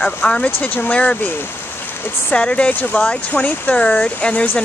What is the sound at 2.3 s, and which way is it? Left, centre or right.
Speech, centre.